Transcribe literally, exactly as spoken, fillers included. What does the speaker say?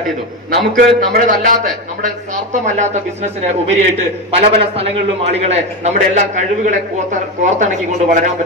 ചെയ്തു. നമുക്ക് നമ്മുടേതല്ലാത്ത, നമ്മുടെ സ്വാർത്ഥമല്ലാത്ത ബിസിനസ്സിന് ഉപരിയായിട്ട് പല പല സ്ഥലങ്ങളിലും ആളുകളെ നമ്മുടെ എല്ലാ കഴിവുകളെ കോർത്ത കോർത്തിണക്കിക്കൊണ്ട് വളരാൻ.